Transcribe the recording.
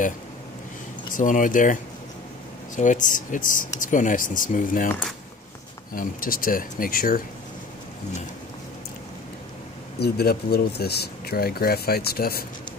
Solenoid there. So it's going nice and smooth now. Just to make sure, I'm gonna lube it up a little with this dry graphite stuff.